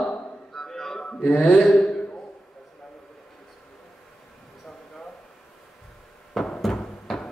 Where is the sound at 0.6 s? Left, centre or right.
Centre.